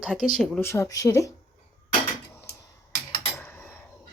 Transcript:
থাকে সেগুলো সব সেরে।